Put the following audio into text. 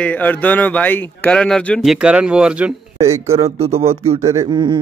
और दोनों भाई करण अर्जुन, ये करण वो अर्जुन। करण तू तो बहुत क्यूट है रे।